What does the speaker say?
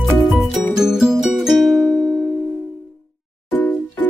(no speech)